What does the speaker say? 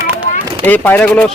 এই পায়রাগুলো।